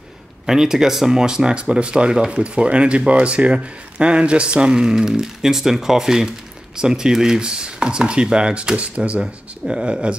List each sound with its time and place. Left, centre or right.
0.5 s speech: centre